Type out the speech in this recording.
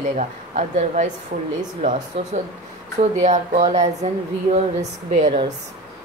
मिलेगा, otherwise full is loss. So they are called as an real risk bearers.